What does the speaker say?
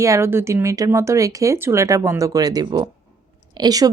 আরও 2-3 মিনিটের মতো রেখে চুলাটা বন্ধ করে দেব। এই।